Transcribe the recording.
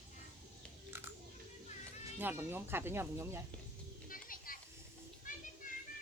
ยอดบักยมขาดแต่ยอดบักยมยาย